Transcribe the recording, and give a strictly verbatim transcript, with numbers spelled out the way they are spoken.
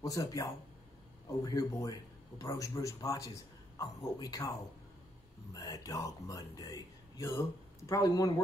What's up, y'all? Over here, boy, with Bros, Brews, and Potches on what we call Mad Dog Monday. Yeah. You're probably wondering where